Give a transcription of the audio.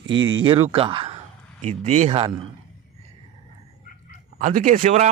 ఈ ఎరుక, ఈ దేహాన్ని. అందుకే.